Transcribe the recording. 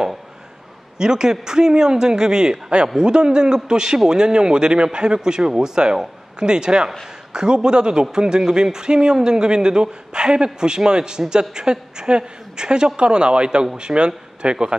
이렇게 프리미엄 등급이, 아니야, 모던 등급도 15년형 모델이면 890에 못 사요. 근데 이 차량 그것보다도 높은 등급인 프리미엄 등급인데도 890만 원 진짜 최저가로 나와 있다고 보시면 될 것 같습니다.